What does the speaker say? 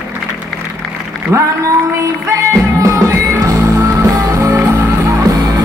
Ma non mi fermo più.